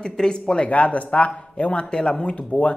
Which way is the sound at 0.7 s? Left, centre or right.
Left.